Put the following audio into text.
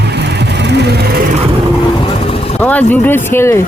আমার দুটো ছেলে।